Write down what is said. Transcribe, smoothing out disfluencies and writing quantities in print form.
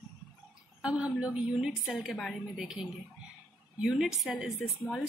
अब हम लोग यूनिट सेल के बारे में देखेंगे। Unit cell is the smallest।